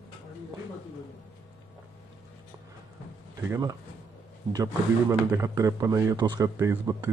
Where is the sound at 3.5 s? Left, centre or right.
Centre.